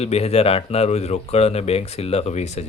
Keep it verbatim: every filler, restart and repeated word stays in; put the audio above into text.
બે હજાર આઠના રોજ રોકડ અને બેંક સિલ્લક વીસ હજાર.